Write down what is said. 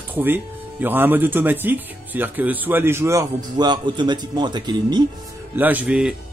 Retrouver. Il y aura un mode automatique, c'est-à-dire que soit les joueurs vont pouvoir automatiquement attaquer l'ennemi. Là, je vais.